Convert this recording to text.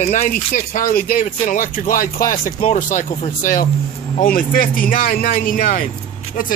A 96 Harley Davidson Electra Glide Classic motorcycle for sale, only $59.99. It's a